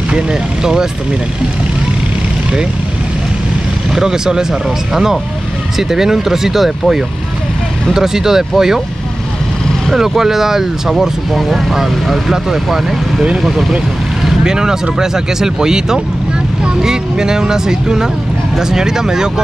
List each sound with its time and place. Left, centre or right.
0.1 s speech: centre
3.9 s speech: centre
9.9 s speech: centre
14.4 s speech: centre